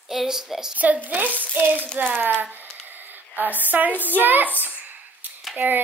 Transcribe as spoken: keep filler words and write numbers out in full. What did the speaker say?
Is this. So this is the uh, sunset. Yes. There